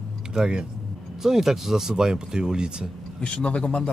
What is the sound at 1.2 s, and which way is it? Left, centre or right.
Speech, centre.